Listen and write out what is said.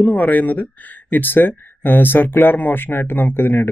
എന്ന് പറയുന്നത് it's A circular മോഷനായിട്ട് നമുക്കിതിനെ എടുക്കാം.